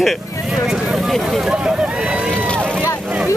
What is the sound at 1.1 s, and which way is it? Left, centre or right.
Speech, centre.